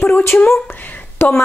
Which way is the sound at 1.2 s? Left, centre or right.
Left.